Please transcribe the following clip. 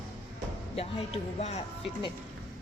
เดี๋ยวให้ดูว่าฟิตเนส